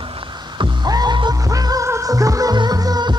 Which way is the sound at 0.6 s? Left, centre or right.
Right.